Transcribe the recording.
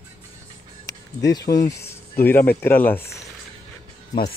This one's lo ir a meter a las.